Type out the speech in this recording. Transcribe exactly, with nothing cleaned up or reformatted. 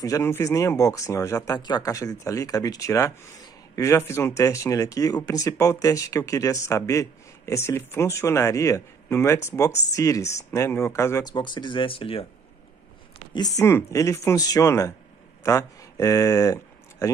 Já não fiz nem unboxing, ó. Já tá aqui, ó, a caixa dele tá ali, acabei de tirar. Eu já fiz um teste nele aqui. O principal teste que eu queria saber é se ele funcionaria no meu Xbox Series, né? No meu caso, o Xbox Series S ali, ó. E sim, ele funciona, tá? É... A gente